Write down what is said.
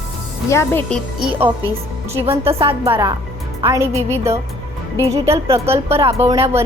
या भेटीत ई-ऑफिस, जिवंत सातबारा आणि विविध डिजिटल प्रकल्प राबवण्यावर.